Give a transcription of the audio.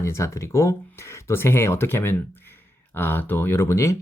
인사드리고 또 새해에 어떻게 하면 또 여러분이.